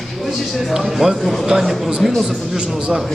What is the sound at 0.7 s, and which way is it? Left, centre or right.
A man's voice, centre.